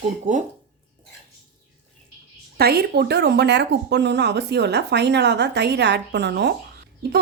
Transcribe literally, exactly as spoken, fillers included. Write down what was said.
கொடுக்கும். தயிர் போட்டு ரொம்ப நேரம் குக் பண்ணணும்னு அவசியம் இல்லை. ஃபைனலாக தான் தயிர் ஆட் பண்ணணும். இப்போ.